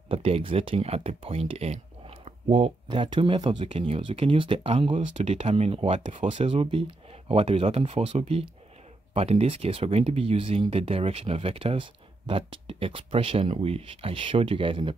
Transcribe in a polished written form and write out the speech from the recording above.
that they're exerting at the point A. Well, there are two methods we can use. We can use the angles to determine what the forces will be, or what the resultant force will be. But in this case, we're going to be using the direction of vectors, that expression which I showed you guys in the